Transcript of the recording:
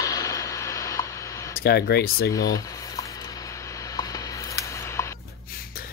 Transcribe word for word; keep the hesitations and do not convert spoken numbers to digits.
It's got a great signal.